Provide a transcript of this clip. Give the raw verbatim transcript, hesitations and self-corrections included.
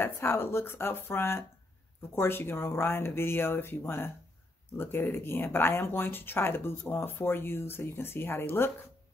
That's how it looks up front. Of course, you can rewind the video if you wanna look at it again, but I am going to try the boots on for you so you can see how they look.